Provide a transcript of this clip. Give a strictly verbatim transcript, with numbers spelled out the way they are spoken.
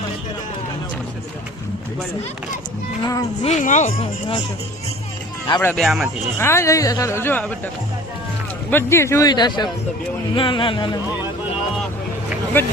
હા, હમ આવો હા છે. આપણે બે આમાંથી લઈએ. હા, લઈ લે. ચાલો, જો આ બધા બધી સુવિધા છે. ના ના ના ના, બધી.